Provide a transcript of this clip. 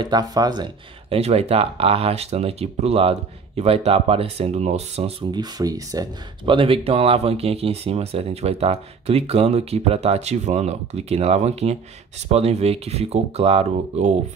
Tá fazendo? A gente vai estar arrastando aqui pro lado e vai estar aparecendo o nosso Samsung Free, certo? Vocês podem ver que tem uma alavanquinha aqui em cima, certo? A gente vai estar clicando aqui para estar ativando, ó. Cliquei na alavanquinha, vocês podem ver que ficou claro, ou